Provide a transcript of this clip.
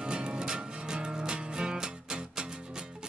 (no speech)